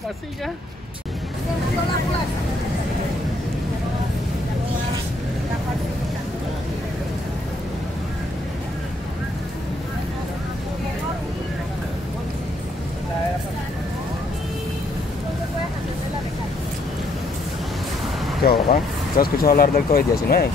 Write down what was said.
Así ya. ¿Qué, Juan? ¿Usted ha escuchado hablar del COVID-19?